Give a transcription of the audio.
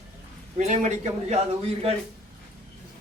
விலைமடிக்க முடியாத உயிர்கள்.